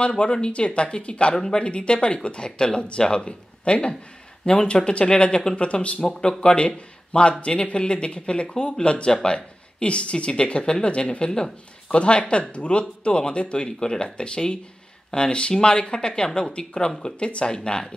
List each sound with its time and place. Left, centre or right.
0.1 s speech: left
5.6 s speech: left